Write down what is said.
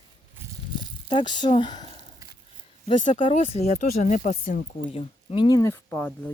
Так що високорослі я теж не пасинкую. Мені не впадло.